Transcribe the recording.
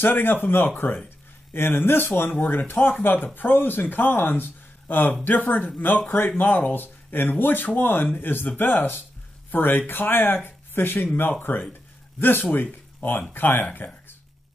Setting up a milk crate. And in this one, we're going to talk about the pros and cons of different milk crate models and which one is the best for a kayak fishing milk crate this week on Kayak Hacks.